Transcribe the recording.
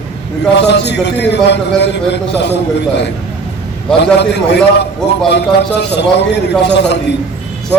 विकासाची गती निर्माण करण्याचे प्रयत्न शासन करीत आहे. राज्यातील महिला व बालकांच्या सर्वांगीण विकासासाठी.